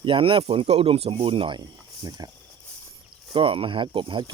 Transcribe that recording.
ยามหน้าฝนก็อุดมสมบูรณ์หน่อยนะครับ ก็มาหากบหา